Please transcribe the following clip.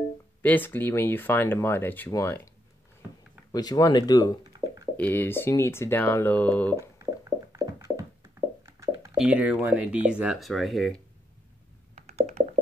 Basically, when you find the mod that you want, what you want to do is you need to download either one of these apps right here.